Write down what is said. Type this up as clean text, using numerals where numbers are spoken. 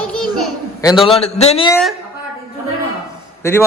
എന്തുള്ളതാണ് ധനിയേ? ധനി.